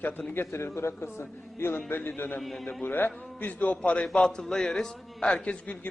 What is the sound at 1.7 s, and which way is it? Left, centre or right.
A woman's voice, left.